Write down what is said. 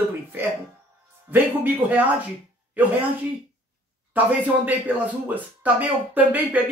Do inferno. Vem comigo, reage. Eu reagi. Talvez eu andei pelas ruas. Também eu também perdi.